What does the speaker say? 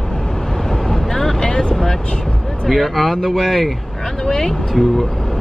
Not as much. That's We are on the way. We're on the way to